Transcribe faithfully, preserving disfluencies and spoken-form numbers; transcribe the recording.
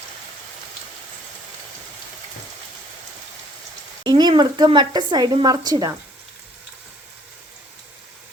ഇനി നമുക്ക് മറ്റേ സൈഡ് മറിച്ചിടാം.